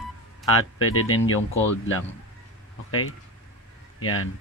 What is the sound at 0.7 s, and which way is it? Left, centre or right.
Speech, left.